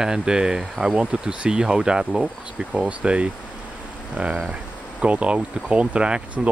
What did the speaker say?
And I wanted to see how that looks, because they got out the contracts and